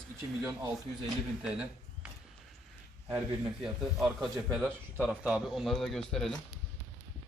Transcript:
2 milyon 650 bin TL. Her birinin fiyatı. Arka cepheler şu tarafta abi. Onları da gösterelim.